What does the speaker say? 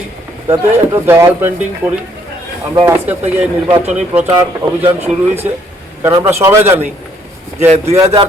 যাতে একটা দেওয়াল পেন্টিং করি। আমরা আজকের থেকে এই নির্বাচনী প্রচার অভিযান শুরু হয়েছে, কারণ আমরা সবাই জানি যে 2000।